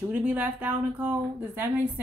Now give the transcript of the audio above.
You to be left out in the cold. Does that make sense?